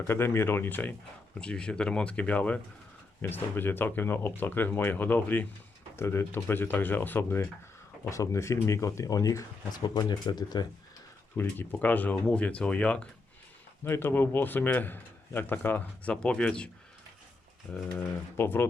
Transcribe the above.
Akademii Rolniczej. Oczywiście termąckie białe, więc to będzie całkiem obca krew w mojej hodowli. Wtedy to będzie także osobny filmik o nich. Na spokojnie wtedy te króliki pokażę, omówię co i jak. No i to było w sumie jak taka zapowiedź powrotu.